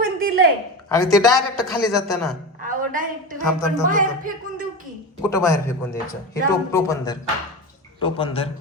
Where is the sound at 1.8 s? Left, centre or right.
Centre.